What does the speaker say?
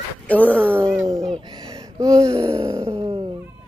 Ooh. Ooh.